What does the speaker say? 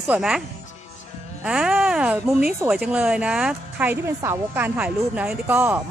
สวยไหม มุมนี้สวยจังเลยนะ ใครที่เป็นสาวกการถ่ายรูปนะก็